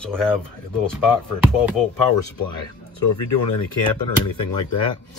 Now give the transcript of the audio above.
Also have a little spot for a 12-volt power supply. So if you're doing any camping or anything like that,